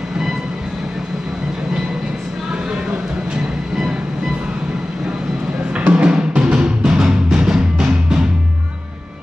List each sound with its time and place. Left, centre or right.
5.8 s music: right